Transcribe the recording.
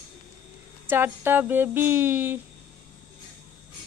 চারটা বেবি।